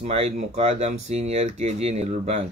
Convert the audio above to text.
Ismail Mukadam, Senior KG, Nellore Branch.